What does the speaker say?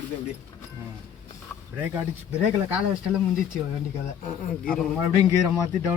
Break அடிச்சு பிரேக்கில் காலை வச்சிட்டாலே முடிஞ்சிச்சு வண்டி கதை. அப்புறம் மறுபடியும் கீரை மாற்றி டவுன்.